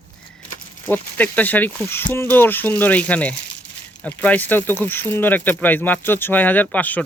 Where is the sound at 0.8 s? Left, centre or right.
Centre.